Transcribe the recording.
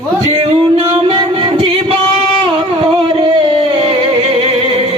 ଯେଉଁ ନାମେ ଯିବ।